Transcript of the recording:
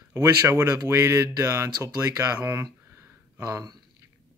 I wish I would have waited until Blake got home.